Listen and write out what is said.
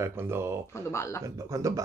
Quando balla. Quando balla.